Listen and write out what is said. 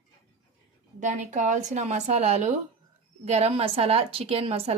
దానికి కావాల్సిన మసాలాలు గరం మసాలా, చికెన్ మసాలా.